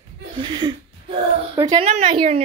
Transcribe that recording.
Pretend I'm not here.